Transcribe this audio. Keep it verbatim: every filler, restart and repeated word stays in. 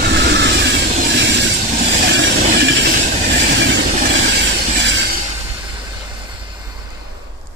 (no speech)